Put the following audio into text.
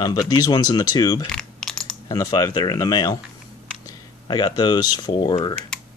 But these ones in the tube, and the 5 that are in the mail, I got those for